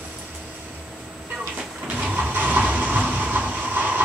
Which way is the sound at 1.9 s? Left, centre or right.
Right.